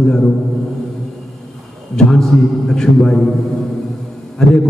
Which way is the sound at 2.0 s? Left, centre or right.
Centre.